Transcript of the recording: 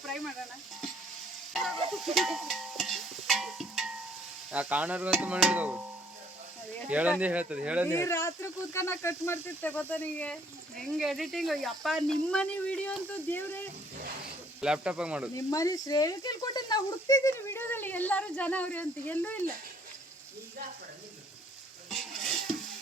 Fry ಮಾಡೋಣ. ಆ ಕಾರ್ನರ್ಗಂತೂ ಮಾಡಿರ್ದವು, ಹೇಳಂದೇ ಹೇಳ್ತದೆ, ಹೇಳಂದೇ. ಈ ರಾತ್ರಿ ಕೂತ್ಕೊಂಡ್ ನಾ ಕಟ್ ಮಾಡ್ತಿದ್ದೆ ಗೊತ್ತಾ ನಿಂಗೆ? ಹೆಂಗ್ ಎಡಿಟಿಂಗ್ ಯಪ್ಪ. ನಿಮ್ಮನೆ ವಿಡಿಯೋ ಅಂತೂ ದೇವ್ರೇ. ಲ್ಯಾಪ್ಟಾಪ್ ಆಗಿ ಮಾಡೋದು. ನಿಮ್ಮನೆ ಶ್ರೇಯಕ್ಕೆ ಕೊಟ್ಟು ನಾ ಹುಡುಕ್ತಿದ್ದೀನಿ ವಿಡಿಯೋದಲ್ಲಿ ಎಲ್ಲಾರು ಜನ ಅವ್ರೆ ಅಂತ, ಎಲ್ಲೂ ಇಲ್ಲ.